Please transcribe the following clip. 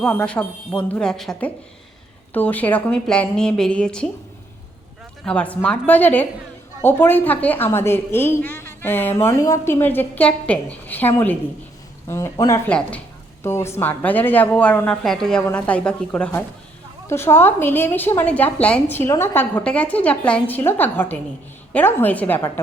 আমরা সব বন্ধুরা একসাথে। তো সেরকমই প্ল্যান নিয়ে বেরিয়েছি। আবার স্মার্ট বাজারের ওপরেই থাকে আমাদের এই মর্নিং ওয়াক টিমের যে ক্যাপ্টেন শ্যামলিদি, ওনার ফ্ল্যাট। তো স্মার্ট বাজারে যাব আর ওনার ফ্ল্যাটে যাব না, তাই বা কী করে হয়। তো সব মিলিয়ে মিশিয়ে মানে যা প্ল্যান ছিল না তা ঘটে গেছে, যা প্ল্যান ছিল তা ঘটেনি, এরম হয়েছে ব্যাপারটা।